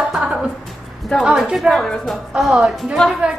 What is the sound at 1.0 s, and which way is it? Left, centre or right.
A woman's voice, centre.